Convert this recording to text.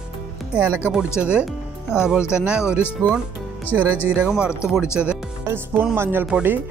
ഏലക്ക പൊടിച്ചത്, അതുപോലെ തന്നെ 1 സ്പൂൺ ചെറിയ ജീരകം വറുത്ത് പൊടിച്ചത്, 1 സ്പൂൺ മഞ്ഞൾപ്പൊടി.